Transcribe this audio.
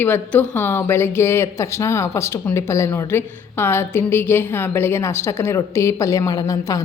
ಇವತ್ತು ಬೆಳಗ್ಗೆ ಎದ್ದ ತಕ್ಷಣ ಫಸ್ಟು ಪುಂಡಿ ಪಲ್ಯ ನೋಡಿರಿ. ತಿಂಡಿಗೆ ಬೆಳಗ್ಗೆ ನಾಷ್ಟಕ್ಕನೇ ರೊಟ್ಟಿ ಪಲ್ಯ ಮಾಡೋಣ ಅಂತ.